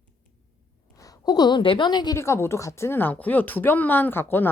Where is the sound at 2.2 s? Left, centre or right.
Left.